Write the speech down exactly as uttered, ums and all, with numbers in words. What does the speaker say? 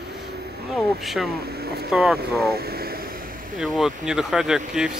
Ну, в общем, автовокзал. И вот, не доходя к K F C,